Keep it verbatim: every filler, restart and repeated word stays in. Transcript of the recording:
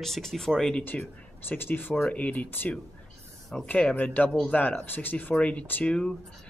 sixty-four eighty-two, sixty-four eighty-two. Okay, I'm gonna double that up. sixty-four eighty-two.